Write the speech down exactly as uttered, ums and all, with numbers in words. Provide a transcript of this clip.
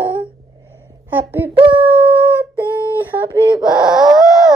Happy birthday, happy birthday.